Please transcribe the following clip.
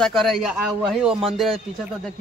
करे या वही वो मंदिर है पीछे तो देखिए।